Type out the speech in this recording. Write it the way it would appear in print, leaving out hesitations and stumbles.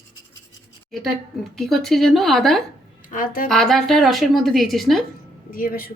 এটা কি করছিস যেন? আদাটা রসের মধ্যে দিয়েছিস না? দিয়ে এবার।